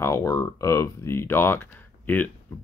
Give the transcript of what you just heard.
Power of the dock. It